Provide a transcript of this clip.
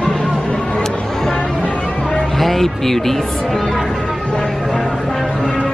Hey, beauties.